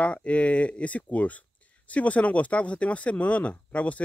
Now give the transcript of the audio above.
esse curso. Se você não gostar, você tem uma semana para você.